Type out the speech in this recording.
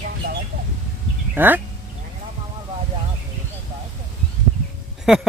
হ্যাঁ।